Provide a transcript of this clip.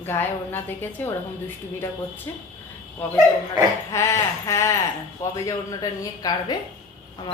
গায়ে ওড়না দেখেছে, ওরকম দুষ্টুমিটা করছে। কবে যে ওড়নাটা, হ্যাঁ হ্যাঁ, কবে যে ওড়নাটা নিয়ে কাটবে। আমার।